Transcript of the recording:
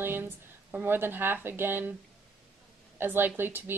Were more than half again as likely to be.